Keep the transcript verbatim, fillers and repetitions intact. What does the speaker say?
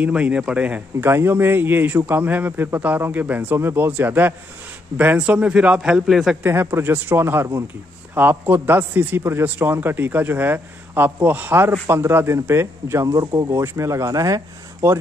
महीने पड़े हैं। गायों में ये इशू कम है, मैं फिर बता रहा हूँ कि भैंसों में बहुत ज़्यादा है। भैंसों में फिर आप हेल्प ले सकते हैं प्रोजेस्ट्रॉन हार्मोन की। आपको दस सीसी प्रोजेस्ट्रॉन का टीका जो है आपको हर पंद्रह दिन पे जानवर को गोश्त में लगाना है और।